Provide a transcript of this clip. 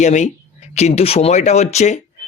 কিন্তু সময়টা হচ্ছে।